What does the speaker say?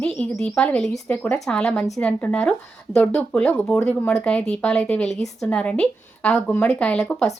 ఈ దీపాలు వెలిగిస్తే కూడా చాలా మంచిది అంటున్నారు. దొడ్డు ఉప్పులో బూడిద గుమ్మడికాయ దీపాలు అయితే వెలిగిస్తున్నారండి. ఆ గుమ్మడికాయలకు పసుపు.